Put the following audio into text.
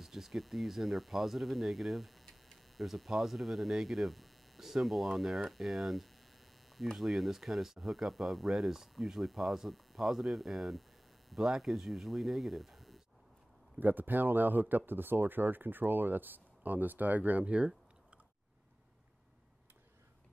Just get these in there, positive and negative. There's a positive and a negative symbol on there, and usually in this kind of hookup, red is usually positive and black is usually negative. We've got the panel now hooked up to the solar charge controller. That's on this diagram here.